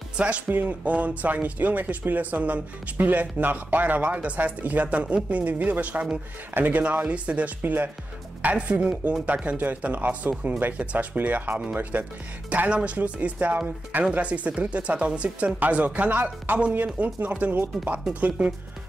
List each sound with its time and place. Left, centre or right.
0.5 s speech: right
11.1 s speech: right